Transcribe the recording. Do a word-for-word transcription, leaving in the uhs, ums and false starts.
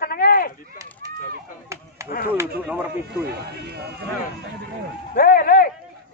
Senenge. Itu itu nomor pitu ya. Le, le.